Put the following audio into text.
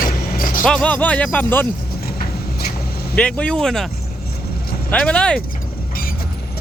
พ่อพ่อพ่ออย่าปั๊มดน เบรกไม่อยู่น่ะ ไปไปเลย